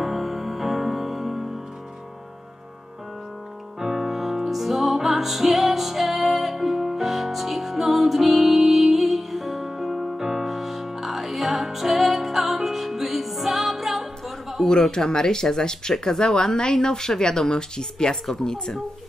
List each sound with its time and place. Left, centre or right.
0.0 s music: centre
3.8 s music: centre
14.7 s speech: centre